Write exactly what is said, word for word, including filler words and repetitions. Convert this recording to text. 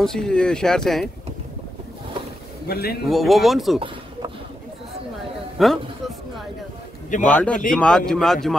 कौन सी शहर से आए? वो वो कौन सु? हाँ, वाल्ड जमात जमात जमात।